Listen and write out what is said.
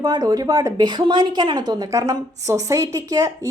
ഒരുപാട് ഒരുപാട് ബഹുമാനിക്കാനാണ് തോന്നുന്നത്. കാരണം സൊസൈറ്റിക്ക് ഈ